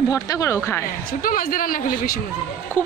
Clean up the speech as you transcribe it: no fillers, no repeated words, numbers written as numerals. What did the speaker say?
ভর্তা করেও খায়। ছোট মাছ দিয়ে রান্না করলে বেশি মজা। খুব।